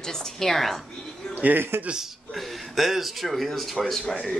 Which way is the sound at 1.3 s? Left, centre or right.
Right.